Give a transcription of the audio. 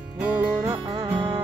বলো না।